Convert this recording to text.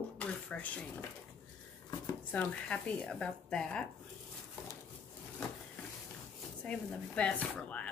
Refreshing. So I'm happy about that. Saving the best for last.